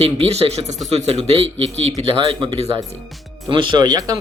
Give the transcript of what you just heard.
Тим більше, якщо це стосується людей, які підлягають мобілізації. Тому що, як там